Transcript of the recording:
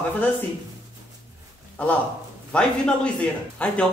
Vai fazer assim. Olha lá, ó. Vai vir na luzeira. Ai, tem